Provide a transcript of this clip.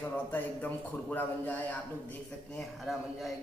होता है एकदम खुरकुरा बन जाए। आप लोग देख सकते हैं हरा बन जाए।